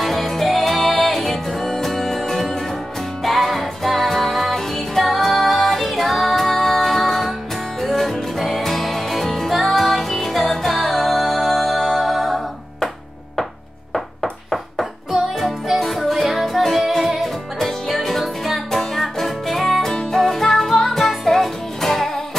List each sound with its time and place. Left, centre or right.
0.0 s music: centre
15.4 s music: centre